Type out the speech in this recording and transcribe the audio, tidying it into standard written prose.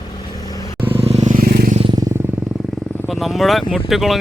അപ്പം നമ്മുടെ മുട്ടിക്കുളങ്ങര.